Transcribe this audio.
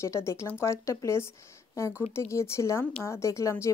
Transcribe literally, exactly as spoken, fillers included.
যেটা দেখলাম, কয়েকটা প্লেস ঘুরতে গিয়েছিলাম, দেখলাম যে।